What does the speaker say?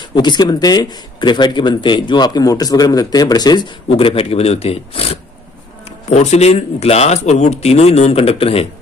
वो किसके बनते हैं? ग्रेफाइट के बनते हैं। जो आपके मोटर्स वगैरह में लगते हैं ब्रशेज, वो ग्रेफाइट के बने होते हैं। पोर्सिलेन, ग्लास और वुड तीनों ही नॉन कंडक्टर हैं।